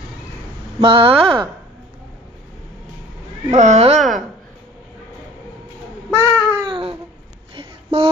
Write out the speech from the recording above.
মা মা মা।